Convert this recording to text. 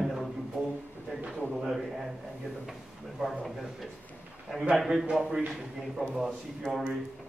That'll do both, protect the total levee and get the environmental benefits. And we've had great cooperation again from CPRA.